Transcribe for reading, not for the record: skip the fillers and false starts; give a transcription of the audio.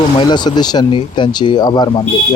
महिला सदस्यांनी त्यांचे आभार मानले.